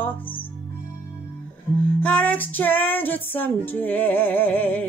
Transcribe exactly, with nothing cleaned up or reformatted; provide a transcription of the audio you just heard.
I'd exchange it someday.